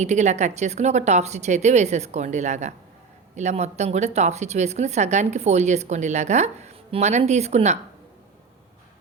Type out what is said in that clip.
నీట్గా ఇలా కట్ చేసుకుని ఒక టాప్ స్టిచ్ అయితే వేసేసుకోండి. ఇలాగా ఇలా మొత్తం కూడా టాప్ స్టిచ్ వేసుకుని సగానికి ఫోల్డ్ చేసుకోండి. ఇలాగా మనం తీసుకున్న